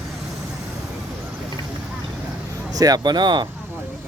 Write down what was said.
แซ่บบ่น้อ